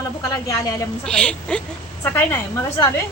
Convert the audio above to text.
मला भुका लागली आल्या आल्या म्हणून सकाळी. सकाळी नाही, मग आलोय.